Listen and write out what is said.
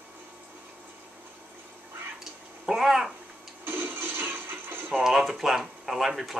Oh, I love the plant. I like me plant.